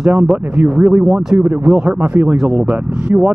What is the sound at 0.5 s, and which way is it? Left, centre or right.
Speech, centre.